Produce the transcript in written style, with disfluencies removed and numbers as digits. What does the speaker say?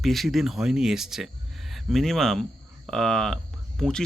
বেশি দিন হয়নি এসছে, মিনিমাম 25।